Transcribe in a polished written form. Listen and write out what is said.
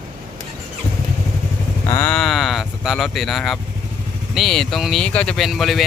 สตาร์ทรถติดนะครับ นี่ตรงนี้ก็จะเป็นบริเวณ